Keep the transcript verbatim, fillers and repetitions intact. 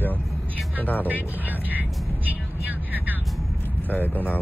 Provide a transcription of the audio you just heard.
更大的舞台，在更大。